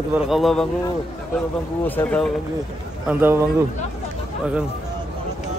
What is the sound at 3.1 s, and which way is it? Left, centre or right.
Speech, centre.